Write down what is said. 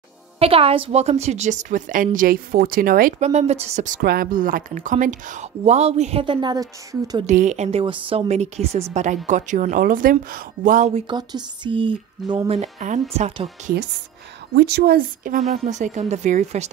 Hey guys, welcome to Just with NJ1408. Remember to subscribe, like, and comment. While we had another Truth or Dare, and there were so many kisses, but I got you on all of them. While we got to see Norman and Thato kiss, which was, if I'm not mistaken, the very first